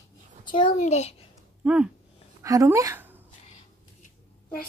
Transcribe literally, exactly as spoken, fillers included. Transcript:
Cium deh. Hmm, harum ya?